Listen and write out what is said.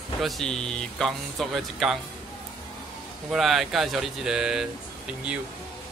阁是工作的一天。我欲来介绍你一个朋友。